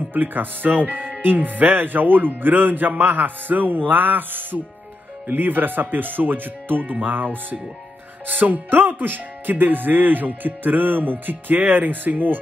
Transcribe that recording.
Complicação, inveja, olho grande, amarração, laço. Livra essa pessoa de todo mal, Senhor. São tantos que desejam, que tramam, que querem, Senhor,